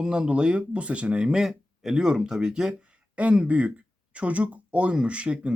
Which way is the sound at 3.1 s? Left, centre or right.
Right.